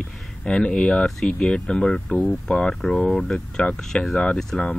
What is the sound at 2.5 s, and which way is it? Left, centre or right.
Speech, centre.